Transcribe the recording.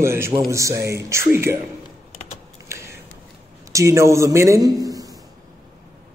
English when we say trigger? Do you know the meaning?